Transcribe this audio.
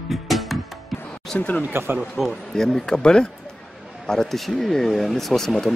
ስንት ነው የሚከፈለው በወር? የሚቀበልህ 4300።